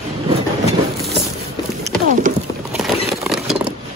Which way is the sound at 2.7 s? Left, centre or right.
Centre.